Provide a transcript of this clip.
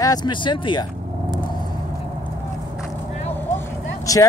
Ask Miss Cynthia.